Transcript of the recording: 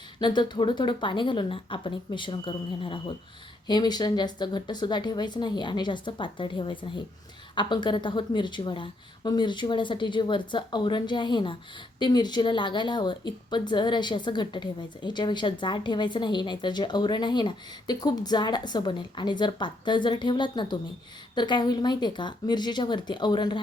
नंतर थोडं थोडं पाणी घालून ना आपण एक मिश्रण करून घेणार आहोत. हे मिश्रण जास्त घट्टसुद्धा ठेवायचं नाही आणि जास्त पातळ ठेवायचं नाही. आपण करत आहोत मिरची वडा. मग मिरची वड्यासाठी जे वरचं आवरण जे आहे ना ते मिरचीला लागायला हवं इतपत जर अशी असं घट्ट ठेवायचं. ह्याच्यापेक्षा जाड ठेवायचं नाही, नाहीतर जे आवरण आहे ना ते खूप जाड असं बनेल. आणि जर पातळ जर ठेवलात ना तुम्ही तर काय होईल माहिती आहे का, मिरचीच्या वरती आवरण.